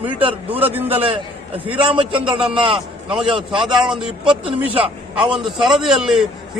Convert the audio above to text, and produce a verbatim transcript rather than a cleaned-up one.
Metre ದೂರದಿಂದಲೇ ಶ್ರೀರಾಮಚಂದ್ರನನ್ನ ನಮಗೆ ಸಾಧಾರಣ ಒಂದು ಇಪ್ಪತ್ತು ನಿಮಿಷ ಆ ಒಂದು ಸರದಿಯಲ್ಲಿ.